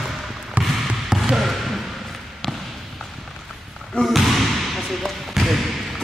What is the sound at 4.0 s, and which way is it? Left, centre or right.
Basketball bounce, centre.